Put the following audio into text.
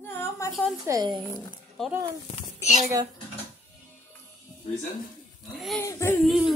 No, my phone's thing. Hold on. There you go. Reason?